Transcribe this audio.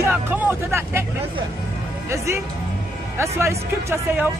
Can't come out of that deck. You see? That's why the scripture say, yo,